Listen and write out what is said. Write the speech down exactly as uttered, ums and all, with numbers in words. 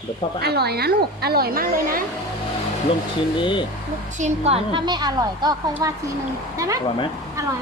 เดี๋ยวพ่อก็ อร่อยนะลูก อร่อยมากเลยนะ ลองชิมดิ ลูกชิมก่อน ถ้าไม่อร่อยก็ค่อยว่าทีนึงได้ไหม อร่อยไหม อร่อย